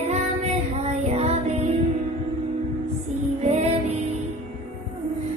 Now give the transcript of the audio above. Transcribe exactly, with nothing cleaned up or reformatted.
Kamehameha Yavi, Sivevi.